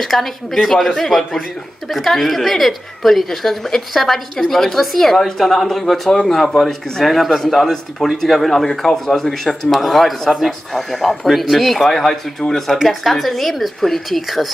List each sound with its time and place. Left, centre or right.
0.0 s a woman's voice: centre